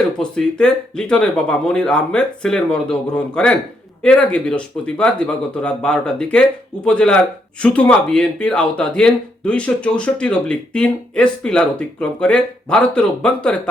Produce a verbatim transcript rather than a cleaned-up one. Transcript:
উপস্থিতিতে লিটনের বাবা মনির আহমেদ ছেলের মরদেহ গ্রহণ করেন। এর আগে বৃহস্পতিবার দিবাগত রাত বারোটার দিকে উপজেলার সুতুমা বিএনপির আওতাধীন দুইশো চৌষট্টি অবলিক তিন এস পিলার অতিক্রম করে ভারতের অভ্যন্তরে।